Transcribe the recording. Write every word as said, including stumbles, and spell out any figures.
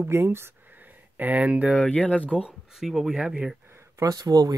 Games. And uh, yeah, let's go see what we have here. First of all, we